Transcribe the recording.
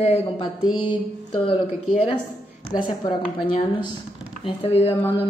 Compartir todo lo que quieras. Gracias por acompañarnos en este video. Armando.